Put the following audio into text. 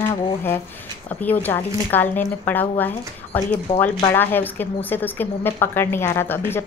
वो है। अभी वो जाली निकालने में पड़ा हुआ है और ये बॉल बड़ा है उसके मुंह से, तो उसके मुंह में पकड़ नहीं आ रहा। तो अभी जब